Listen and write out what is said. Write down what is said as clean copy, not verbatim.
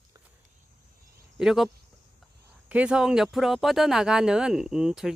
이러고 계속 옆으로 뻗어나가는